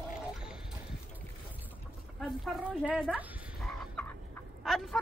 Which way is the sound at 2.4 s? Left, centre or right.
Centre.